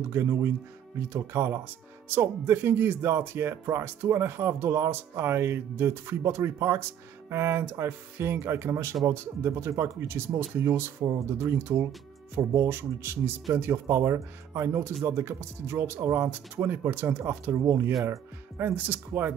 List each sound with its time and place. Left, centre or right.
0.1 s speech: right